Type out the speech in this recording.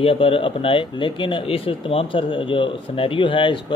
पर अपनाए। लेकिन इस तमाम सर जो सिनेरियो है, इस पर।